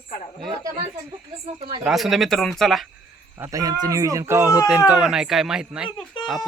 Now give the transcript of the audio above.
त्या माणसाने धुतलंच नव्हतं माझ्या. तर असू दे मित्रांनो, चला आता ह्यांचं नियोजन कवा होतंय आणि कवा नाही काय माहित नाही आपण.